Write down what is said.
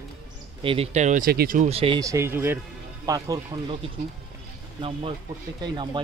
এই দিকটায় রয়েছে কিছু সেই যুগের পাথর খণ্ড, কিছু নম্বর, প্রত্যেকটাই নাম্বার।